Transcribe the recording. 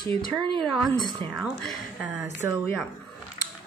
You turn it on just now. So yeah.